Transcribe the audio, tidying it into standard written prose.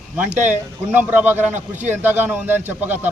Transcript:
అంటే పొన్నం ప్రభాకర్ అన్న కృషి ఎంతగానో ఉందని చెప్పక.